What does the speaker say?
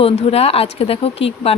বন্ধুরা, আজকে দেখো কি।